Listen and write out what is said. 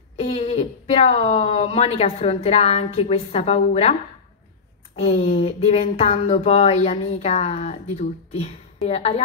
E però Monica affronterà anche questa paura, e diventando poi amica di tutti.